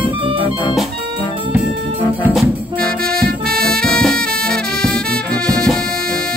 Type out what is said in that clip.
(no speech)